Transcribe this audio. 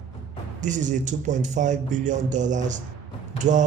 This is a $2.5 billion dual